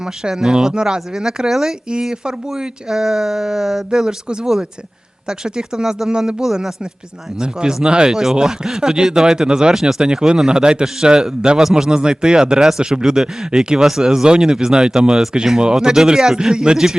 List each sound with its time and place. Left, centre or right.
0.3 s speech: centre
5.5 s speech: centre